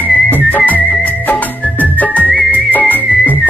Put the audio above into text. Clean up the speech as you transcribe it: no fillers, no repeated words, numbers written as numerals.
(no speech)